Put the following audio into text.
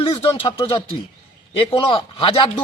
জন ছাত্রছাত্রী, এ কোনো হাজার।